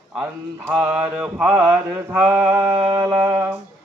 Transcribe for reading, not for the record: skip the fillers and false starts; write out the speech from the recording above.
अंधार फार झाला.